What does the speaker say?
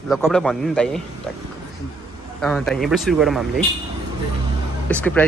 ल कपडा भनिदिनु त है। त यहीँबाट सुरु गरौँ हामीले। यसको प्राइस।